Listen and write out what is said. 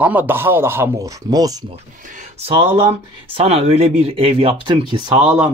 Ama daha daha mor. Mosmor. Sağlam, sana öyle bir ev yaptım ki sağlam.